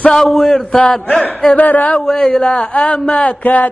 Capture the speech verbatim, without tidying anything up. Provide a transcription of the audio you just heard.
Sawirtan eberaweyla amakaag.